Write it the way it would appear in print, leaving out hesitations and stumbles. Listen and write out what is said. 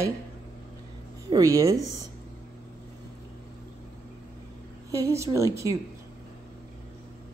Here he is. Yeah, he's really cute.